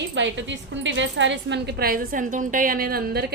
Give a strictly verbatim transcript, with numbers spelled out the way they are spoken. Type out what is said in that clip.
బయట తీసుకుంటే ఇవే సారీస్ మనకి ప్రైజెస్ ఎంత ఉంటాయి అనేది అందరికీ.